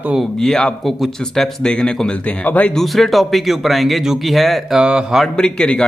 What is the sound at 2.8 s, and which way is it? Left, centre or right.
Speech, centre.